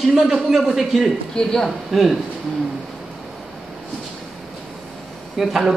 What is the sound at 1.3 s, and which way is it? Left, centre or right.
Speech, centre.